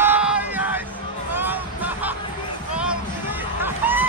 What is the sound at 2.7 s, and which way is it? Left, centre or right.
Music, centre.